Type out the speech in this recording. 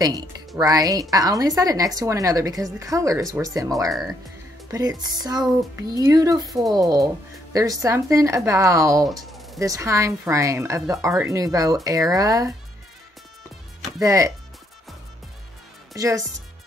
Think, right? I only set it next to one another because the colors were similar, but it's so beautiful. There's something about the time frame of the Art Nouveau era that just